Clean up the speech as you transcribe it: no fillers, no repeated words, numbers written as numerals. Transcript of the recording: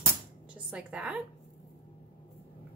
just like that.